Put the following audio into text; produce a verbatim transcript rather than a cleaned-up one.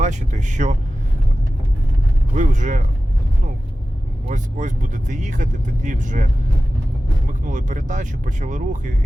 Бачите, що ви вже, ну, ось, ось будете їхати, тоді вже вмикнули передачу, почали рух і,